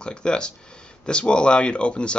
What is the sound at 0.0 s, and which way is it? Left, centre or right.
Speech, centre.